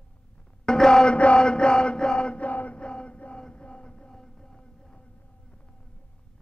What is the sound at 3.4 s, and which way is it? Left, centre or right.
Music, left.